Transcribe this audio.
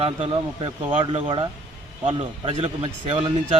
ప్రాంతంలో 31 వార్డులో కూడా వాళ్ళు ప్రజలకు మంచి సేవలు అందించాలి.